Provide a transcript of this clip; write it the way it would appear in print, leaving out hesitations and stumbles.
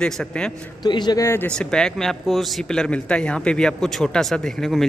देख सकते हैं। तो इस जगह जैसे बैक में आपको सी पिलर मिलता है, यहाँ पे भी आपको छोटा सा देखने को मिल।